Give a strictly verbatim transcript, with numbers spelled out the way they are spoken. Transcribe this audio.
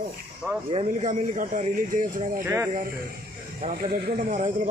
ఏ మిల్లుకి ఆ మిల్లు కట్ట రిలీజ్ చేయొచ్చు కదా జడ్జి గారు. మరి అట్లా పెట్టుకుంటే మా రైతుల.